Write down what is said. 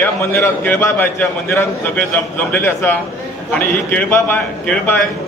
ह्या मंदिरात केळबायच्या मंदिरात सगळे जमलेले आसा आणि ही केळबाय.